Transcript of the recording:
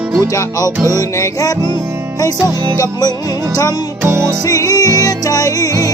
กูจะเอาคืนให้แคท ให้สมกับมึงทำกูเสียใจ